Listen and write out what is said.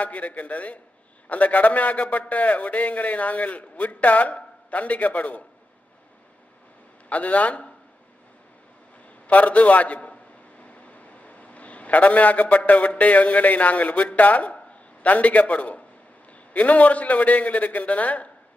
இருக்கின்றது. அந்த கடமையாக்கப்பட்ட விடயங்களை நாங்கள் விட்டால் தண்டிக்கப்படுவோம். அதுதான் ஃபர்து வாஜிப். கடமையாக்கப்பட்ட விடயங்களை நாங்கள் விட்டால் தண்டிக்கப்படுவோம். இன்னும் ஒரு சில விடயங்கள் இருக்கின்றன.